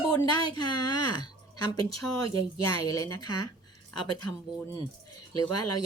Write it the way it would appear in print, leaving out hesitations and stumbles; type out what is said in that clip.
บุญได้ค่ะทำเป็นช่อใหญ่ ๆ เลยนะคะ เอาไปทำบุญ หรือว่าเรา